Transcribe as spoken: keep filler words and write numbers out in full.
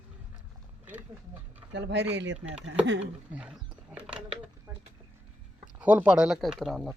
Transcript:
त्याला बाहेर यायला येत नाही आता. होल पाडायला काय तर आणणार.